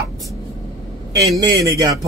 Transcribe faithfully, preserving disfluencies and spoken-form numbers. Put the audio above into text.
And then it got